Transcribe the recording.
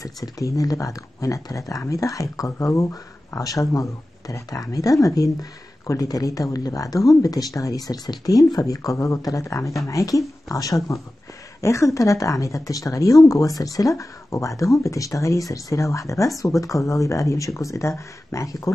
السلسلتين اللي بعدهم. وهنا التلات أعمدة هيتكرروا 10 مرات، 3 أعمدة ما بين كل 3 واللي بعدهم بتشتغلي سلسلتين، فبيتكرروا التلات أعمدة معاكي 10 مرات. آخر 3 أعمدة بتشتغليهم جوه السلسلة، وبعدهم بتشتغلي سلسلة واحدة بس، وبتكرري بقى، بيمشي الجزء ده معاكي كله.